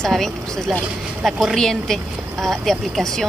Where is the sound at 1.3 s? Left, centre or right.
Centre.